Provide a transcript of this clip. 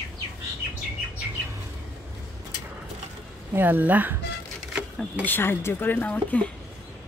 হে আল্লাহ, আপনি সাহায্য করেন আমাকে।